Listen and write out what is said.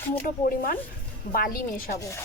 মুঠো পরিমাণ বালি মেশাবো।